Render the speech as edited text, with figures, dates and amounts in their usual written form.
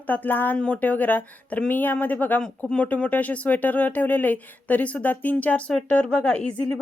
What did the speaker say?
लहान मोठे वगैरे. तर मी यामध्ये बघा खूप मोठे मोठे असे स्वेटर ठेवलेले आहे, तरीसुद्धा 3-4 स्वेटर बघा इझिली.